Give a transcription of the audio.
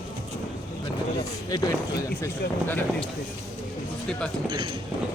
একটু একটু চলে যান, দাদা, বুঝতেই পারছেন তো।